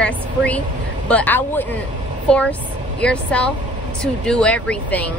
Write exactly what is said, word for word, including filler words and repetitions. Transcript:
Stress-free, but I wouldn't force yourself to do everything.